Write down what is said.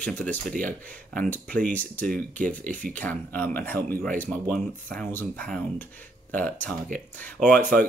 For this video, and please do give if you can, and help me raise my £1,000 target. All right, folks.